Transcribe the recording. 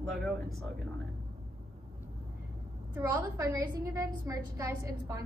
Logo and slogan on it. Through all the fundraising events, merchandise, and